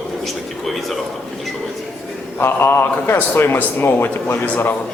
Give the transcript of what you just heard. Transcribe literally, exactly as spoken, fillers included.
Бэушных тепловизоров там по дешевой цене. А, а какая стоимость нового тепловизора?